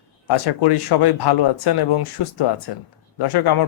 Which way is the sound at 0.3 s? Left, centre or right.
Left.